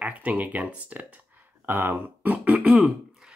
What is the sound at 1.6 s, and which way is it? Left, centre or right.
Speech, right.